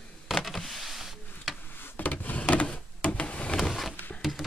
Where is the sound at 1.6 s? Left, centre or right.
Left.